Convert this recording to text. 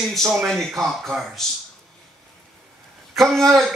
Seen so many cop cars. Coming out of